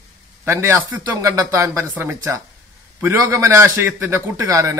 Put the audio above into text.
തന്റെ അസ്തിത്വം കണ്ടെത്താൻ പരിശ്രമിച്ച പുരോഗമനാശയത്തിന്റെ കൂട്ടുകാരൻ.